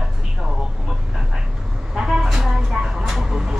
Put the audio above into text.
つり革をお持ちください。長らくの間お待たせいたし